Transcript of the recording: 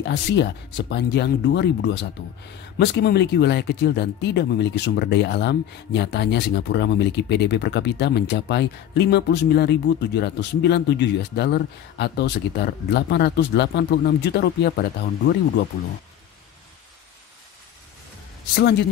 Asia sepanjang 2021. Meski memiliki wilayah kecil dan tidak memiliki sumber daya alam, nyatanya Singapura memiliki PDB per kapita mencapai 59.797 US dollar atau sekitar 886 juta rupiah pada tahun 2020. Selanjutnya.